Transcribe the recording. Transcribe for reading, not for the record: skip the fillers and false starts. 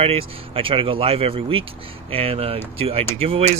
Fridays. I try to go live every week, and I do giveaways.